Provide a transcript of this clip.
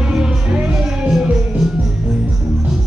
Ay.